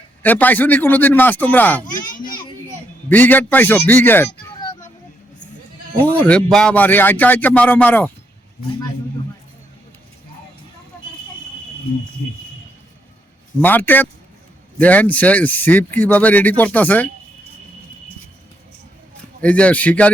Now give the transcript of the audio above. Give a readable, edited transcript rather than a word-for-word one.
এ পাইছো নি কোনোদিন মাছ তোমরা? বিগেট পাইছো? বিগেট। ও রে বাবা রে, আচ্ছা আচ্ছা, মারো মারো। মারতে দেখেন সে ছিপ কিভাবে রেডি করতেছে। এই যে শিকারি।